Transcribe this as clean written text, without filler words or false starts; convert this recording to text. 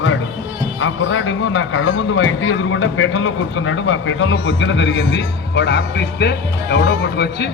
ఆ కుర్రాడేమో నా కళ్ళ ముందు మా ఇంటి ఎదురుగుండా పీఠంలో కూర్చున్నాడు. మా పీఠంలో పొద్దున జరిగింది. వాడు ఆర్డర్ ఇస్తే ఎవడో పట్టుకొచ్చి.